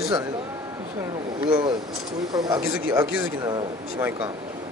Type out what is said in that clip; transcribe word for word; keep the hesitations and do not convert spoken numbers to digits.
じゃねえの。これは秋月、秋月の姉妹館。